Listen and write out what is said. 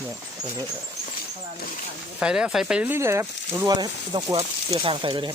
เนี่ยตรงนี้ ใส่แล้วใส่ไปเรื่อยๆครับรัวๆเลยครับไม่ต้องกลัวครับเกียร์ทางใส่ไปเลยครับ